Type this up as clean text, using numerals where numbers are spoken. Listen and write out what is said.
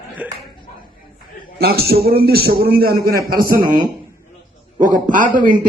నాకు షుగర్ ఉంది షుగర్ ఉంది అనుకునే పర్సన్ ఒక పాట వింటే.